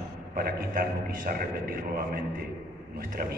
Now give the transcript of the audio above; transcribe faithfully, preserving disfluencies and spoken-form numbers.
para quitarnos quizás repetir nuevamente nuestra vida.